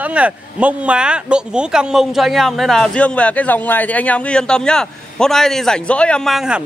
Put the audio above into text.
Này, mông má, độn vú căng mông cho anh em. Nên là riêng về cái dòng này thì anh em cứ yên tâm nhá. Hôm nay thì rảnh rỗi em mang hẳn.